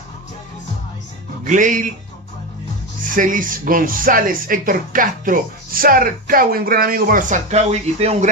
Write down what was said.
Gleil Celis González, Héctor Castro, Sarkawi, un gran amigo para Sarkawi, y tengo un gran